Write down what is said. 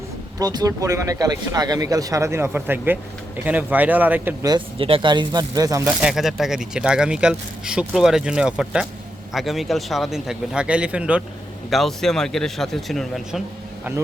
প্রচুর পরিমাণে কালেকশন, আগামীকাল সারাদিন অফার থাকবে। এখানে ভাইরাল আরেকটা ড্রেস, যেটা কারিজমা ড্রেস, আমরা 1000 টাকা দিচ্ছি। এটা আগামীকাল শুক্রবারের জন্য অফারটা আগামীকাল সারাদিন থাকবে। ঢাকা এলিফেন্ট রোড, গাউসিয়া মার্কেটের সাথে হচ্ছে নূর ম্যানশন। আর নূর।